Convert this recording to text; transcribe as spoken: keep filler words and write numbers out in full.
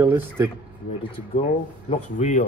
Realistic, ready to go. Looks real.